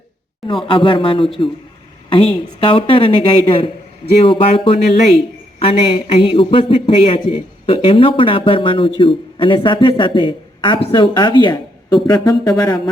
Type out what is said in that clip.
નો આભાર માનું છું. અહીં સ્કાઉટર અને ગાઈડર જેઓ બાળકોને લઈ અને અહીં ઉપસ્થિત થયા છે, તો એમનો પણ આભાર માનું છું. અને સાથે સાથે આપ સૌ આવ્યા તો પ્રથમ તમારા.